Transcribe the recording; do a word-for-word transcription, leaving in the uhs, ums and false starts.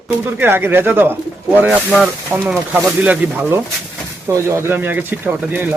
কবুতরকে আগে রেজা দেওয়া, পরে আপনার অন্যান্য খাবার দিলে আর কি ভালো। তো ওই যে ওদের আমি আগে ছিট খাবারটা দিয়ে নিলাম।